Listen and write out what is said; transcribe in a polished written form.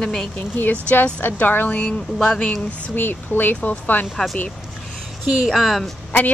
The making. He is just a darling, loving, sweet, playful, fun puppy. He any